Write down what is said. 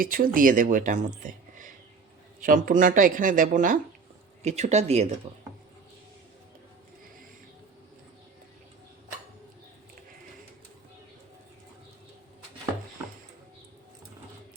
কিছু দিয়ে দেবো এটার মধ্যে, সম্পূর্ণটা এখানে দেব না, কিছুটা দিয়ে দেব।